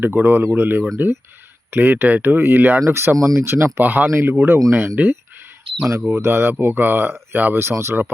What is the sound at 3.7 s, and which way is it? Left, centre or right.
Speech, right.